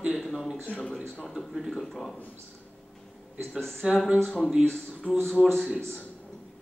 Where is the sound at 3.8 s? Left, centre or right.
Centre.